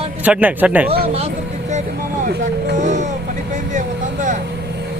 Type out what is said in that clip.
ಸಡ್ನ್ಯಾಗ ಸಡ್ನ್ಯಾಗ. పనిపోయింది.